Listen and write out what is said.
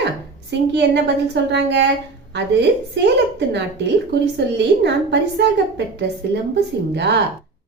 சிங்கி என்ன பதில் சொல்றாங்க? அது சேலத்து நாட்டில் குறி சொல்லி நான் பரிசாக பெற்ற சிலம்பு சிங்கா.